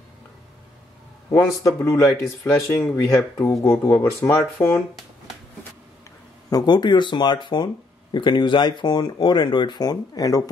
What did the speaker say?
Once the blue light is flashing, we have to go to our smartphone. Now go to your smartphone. You can use iPhone or Android phone and open.